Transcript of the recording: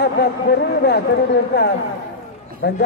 Dapat berubah kedudukan.